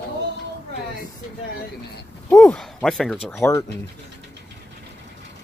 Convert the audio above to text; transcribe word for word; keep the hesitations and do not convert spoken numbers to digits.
Whew, my fingers are hurting.